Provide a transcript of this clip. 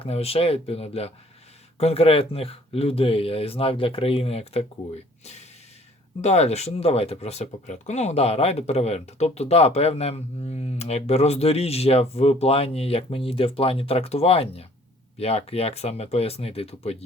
Не лише, відповідно, для конкретних людей, а й знак для країни як такої. Далі, що, ну давайте про все по порядку. Ну, да, райдо перевернуто. Тобто, да, певне якби роздоріжжя в плані, як мені йде в плані трактування, як саме пояснити ту подію.